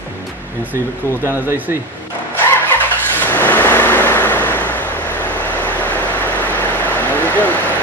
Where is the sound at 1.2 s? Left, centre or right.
Right.